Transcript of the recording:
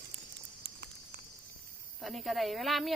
ตอนนี้ก็ได้เวลาเมี